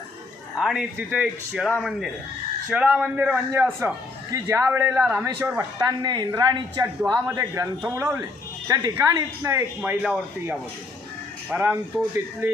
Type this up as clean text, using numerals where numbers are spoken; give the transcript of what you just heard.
आणि तिथे एक शिळा मंदिर आहे. शिळा मंदिर म्हणजे असं की ज्या वेळेला रामेश्वर भट्टांनी इंद्राणीच्या डोहामध्ये ग्रंथ उडवले, त्या ठिकाणी इथनं एक महिलावरती यावं होती, परंतु तिथली.